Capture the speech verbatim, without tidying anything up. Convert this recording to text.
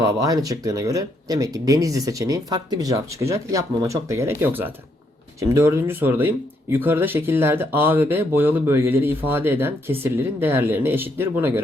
Aynı çıktığına göre demek ki Denizli seçeneği farklı bir cevap çıkacak. Yapmama çok da gerek yok zaten. Şimdi dördüncü sorudayım. Yukarıda şekillerde A ve B boyalı bölgeleri ifade eden kesirlerin değerlerine eşittir. Buna göre